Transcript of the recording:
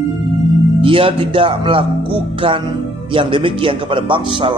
Dia tidak melakukan yang demikian kepada bangsa.